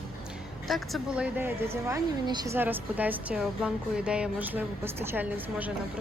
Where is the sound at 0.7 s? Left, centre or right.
Centre.